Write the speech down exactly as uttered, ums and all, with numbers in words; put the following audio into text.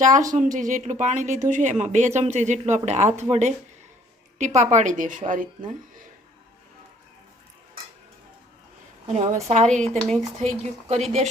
ચાર ચમચી જેટલું પાણી લીધું છે, એમાં બે ચમચી જેટલું આપણે હાથ વડે ટીપા પાડી દઈશું આ રીતના. અને હવે સારી રીતે મિક્સ થઈ ગયું કરી દેશું.